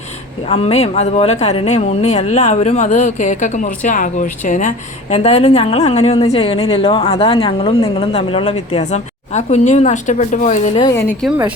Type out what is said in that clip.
അമ്മയും അതുപോലെ കരുണയും ഉണ്ണി എല്ലാവരും അത് കേക്കൊക്കെ മുറിച്ച് ആഘോഷിച്ചേനെ. എന്തായാലും ഞങ്ങൾ അങ്ങനെയൊന്നും ചെയ്യണില്ലല്ലോ. അതാ ഞങ്ങളും നിങ്ങളും തമ്മിലുള്ള വ്യത്യാസം. ആ കുഞ്ഞ് നഷ്ടപ്പെട്ടു പോയതിൽ എനിക്കും.